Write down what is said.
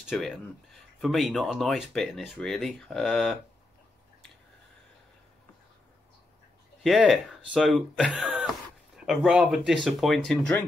To it, and for me, not a nice bitterness really. Yeah, so a rather disappointing drink.